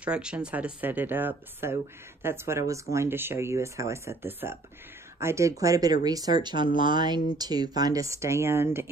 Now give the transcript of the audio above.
Instructions how to set it up. So that's what I was going to show you, is how I set this up. I did quite a bit of research online to find a stand.